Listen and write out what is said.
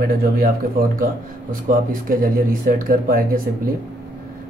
जो भी आपके फ़ोन का, उसको आप इसके ज़रिए रीसेट कर पाएंगे सिंपली।